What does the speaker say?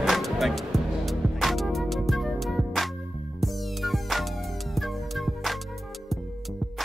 Thank you.